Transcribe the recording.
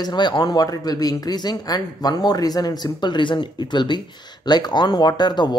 Reason why on water it will be increasing. And one more reason, in simple reason, it will be like on water the